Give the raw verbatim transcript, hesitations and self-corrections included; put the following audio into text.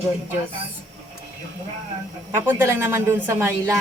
Diyos. Papunta lang naman doon sa Maila.